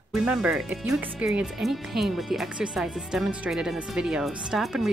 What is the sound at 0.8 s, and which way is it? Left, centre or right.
Speech, right.